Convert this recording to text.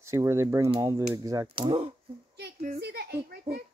See where they bring them all to the exact point? Jake, see the A right there?